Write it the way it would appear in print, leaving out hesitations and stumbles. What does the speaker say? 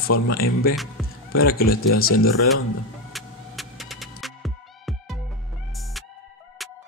Forma en V, pero aquí lo estoy haciendo redondo.